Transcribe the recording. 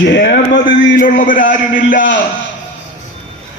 ക്ഷേമനിധിയിലുള്ളവരാരുമില്ല.